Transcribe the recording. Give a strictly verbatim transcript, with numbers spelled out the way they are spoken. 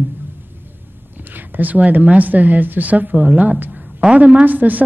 That's why the master has to suffer a lot. All the masters.